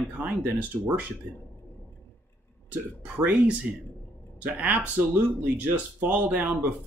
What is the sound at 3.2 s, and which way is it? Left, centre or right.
Speech, right.